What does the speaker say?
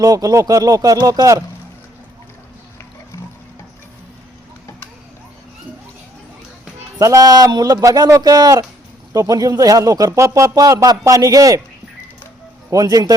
लोकर लोकर लोकर. चला मुलं, बघा लवकर, टोपण घेऊन जा ह्या लवकर. प प प पाणी घे. कोण जिंकतंय?